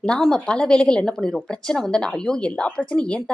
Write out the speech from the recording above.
நாம பல வேளைகள் என்ன பண்ணிடுவோம், பிரச்சனை வந்தா ஐயோ எல்லா பிரச்சனையும் என்